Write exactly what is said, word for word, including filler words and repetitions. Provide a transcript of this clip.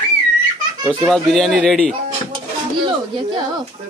तो उसके बाद बिरयानी रेडी। ढीलो हो गया क्या हो?